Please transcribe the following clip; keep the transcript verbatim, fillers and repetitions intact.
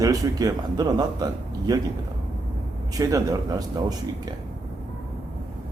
낼 수 있게 만들어 놨다는 이야기입니다. 최대한 나올 수 있게.